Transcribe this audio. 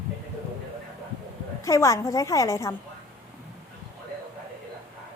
ไข่หวานเขาใช้ไข่อะไรทำ